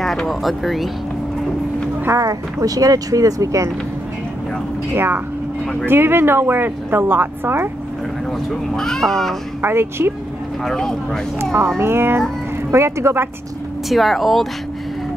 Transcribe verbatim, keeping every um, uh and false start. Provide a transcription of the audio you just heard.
Dad will agree. Power, we should get a tree this weekend. Yeah. Yeah. Do you even know where the lots are? I know where two of them are. Oh, are they cheap? I don't know the price. Oh man. We have to go back to, to our old.